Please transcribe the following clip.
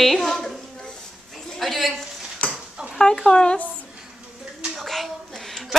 Are you doing? Hi, chorus. Okay.